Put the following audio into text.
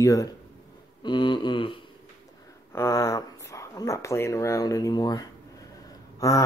Good. I'm not playing around anymore.